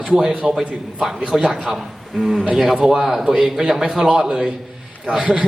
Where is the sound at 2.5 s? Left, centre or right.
Centre.